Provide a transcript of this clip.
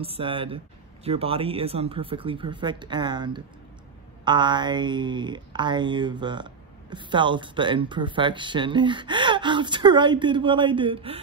Said, your body is unperfectly perfect, and I've felt the imperfection after I did what I did.